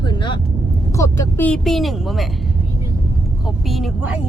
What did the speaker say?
พิ่นเนาะครบจากปีปีหนึ่งบ่แม่ ปีหนึ่ง ครบปีหนึ่งไว